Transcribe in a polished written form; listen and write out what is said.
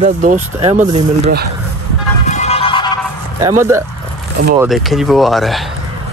मेरा दोस्त अहमद नहीं मिल रहा। अहमद वो देखें जी, वो आ रहा है।